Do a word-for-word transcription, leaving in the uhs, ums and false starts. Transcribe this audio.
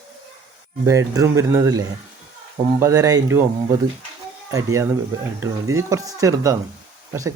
Bedroom വരുന്നതില്ലേ, ഒമ്പതര into ഒമ്പത് അടിയാണ് ബെഡ്റൂം. ഇത് കുറച്ച് ചെറുതാണ്, പക്ഷെ.